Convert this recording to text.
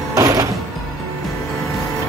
(no speech)